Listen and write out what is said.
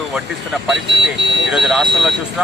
వడ్డిస్తున్న పరిస్థితి ఈరోజు రాష్ట్రంలో చూస్తున్నాం.